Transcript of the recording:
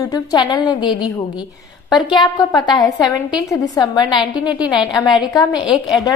YouTube channel ने दे दी होगी। पर क्या आपको पता है 17 दिसंबर 1989 अमेरिका में एक एडल्ट।